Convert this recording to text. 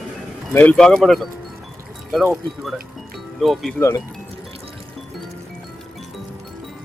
മേൽഭാഗം ഇവിടെ കേട്ടോ. ഇതാണ് ഓഫീസ്. ഇവിടെ ഇതിന്റെ ഓഫീസ് ഇതാണ്.